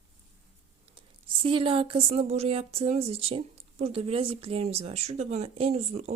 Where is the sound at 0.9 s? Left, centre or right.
Right.